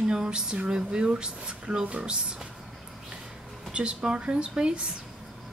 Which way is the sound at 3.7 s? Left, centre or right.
Centre.